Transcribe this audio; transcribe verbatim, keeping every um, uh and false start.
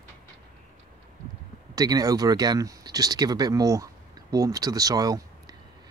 Digging it over again just to give a bit more warmth to the soil.